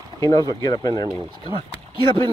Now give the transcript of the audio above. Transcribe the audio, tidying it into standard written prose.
He knows what get up in there means. Come on, get up in.